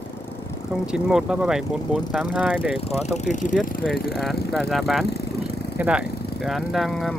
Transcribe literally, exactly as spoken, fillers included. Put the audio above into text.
không chín một ba ba bảy bốn bốn tám hai để có thông tin chi tiết về dự án và giá bán. Hiện tại dự án đang.